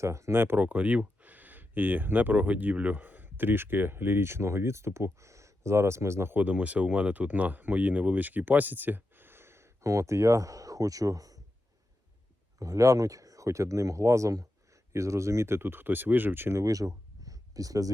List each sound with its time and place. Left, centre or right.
0.0 s speech: right
12.5 s speech: right
16.6 s speech: right